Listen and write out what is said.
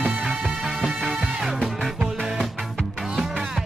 (no speech)